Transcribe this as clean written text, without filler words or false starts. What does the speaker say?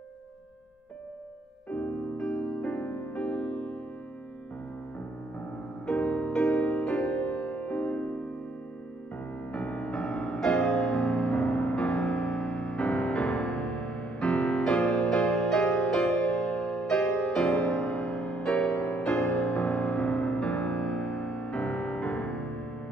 (no speech)